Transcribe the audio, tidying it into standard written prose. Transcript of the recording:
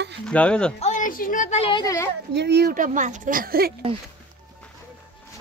जाऊ त। युट्युबमा हाल्छु।